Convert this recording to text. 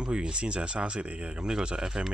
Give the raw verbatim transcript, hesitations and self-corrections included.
咁佢原先就係沙色嚟嘅，咁呢個就 F M。